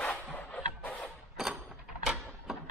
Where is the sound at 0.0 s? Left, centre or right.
Left.